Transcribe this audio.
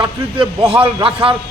চাকরিতে বহাল রাখার।